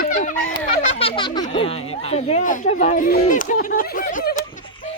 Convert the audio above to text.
सगळे आता भारी.